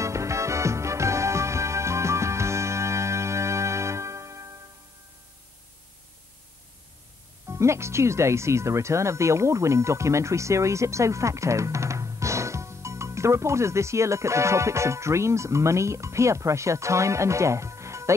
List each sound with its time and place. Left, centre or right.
0.0 s music: right
7.4 s speech: right